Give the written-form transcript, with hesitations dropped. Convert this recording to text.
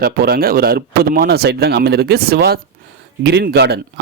போகிறாங்க. ஒரு அற்புதமான சைட் தாங்க அமைந்திருக்கு. Siva green garden.